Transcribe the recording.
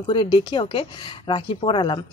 করে ডেকে ওকে রাখি পরালাম।